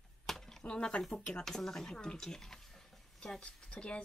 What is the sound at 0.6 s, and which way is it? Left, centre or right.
Speech, left.